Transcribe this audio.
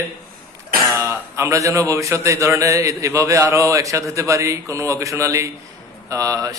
আমরা যেন ভবিষ্যতে এই ধরনের এভাবে আরো একসাথে হতে পারি কোনো অকেশনালি।